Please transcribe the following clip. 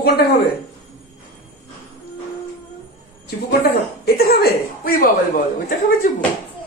কোনটা খাবে? চিপু কোনটা খাবে? এটা খাবে? ওই বাবা বাবা, ওইটা খাবে চিপু।